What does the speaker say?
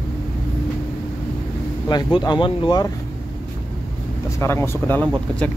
Lifeboat aman luar. Kita sekarang masuk ke dalam buat ngecek